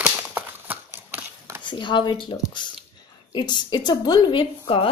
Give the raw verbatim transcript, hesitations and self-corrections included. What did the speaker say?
See how it looks. It's, it's a bullwhip car.